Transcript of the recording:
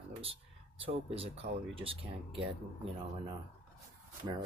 Those taupe is a color you just can't get, you know, in a